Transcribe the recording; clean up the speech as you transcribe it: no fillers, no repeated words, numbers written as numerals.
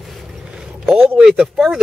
All the way at the farthest